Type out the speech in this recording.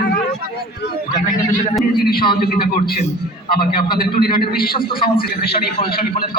যেখানে কিন্তু সেখানে যিনি সহযোগিতা করছেন আমাকে আপনাদের টুনিরহাটের বিশ্বস্ত সাউন্ড সিস্টেম শরীফুলের।